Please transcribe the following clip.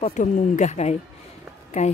Padha munggah kae. Kae.